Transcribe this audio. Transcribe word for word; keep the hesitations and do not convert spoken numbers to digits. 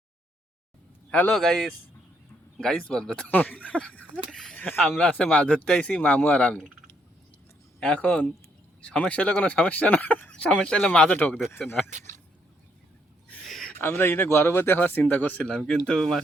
Hello guys, guys বলবো তো, আমরা আছে মাছ ধরতে আইছি মামু আর আমি। এখন সমস্যা হলে কোনো সমস্যা না, সমস্যা হলে মাছও ঠোক দিচ্ছে না। আমরা এটা গর্ভবতী হওয়ার চিন্তা করছিলাম, কিন্তু।